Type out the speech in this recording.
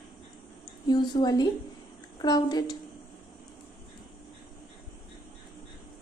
Usually crowded.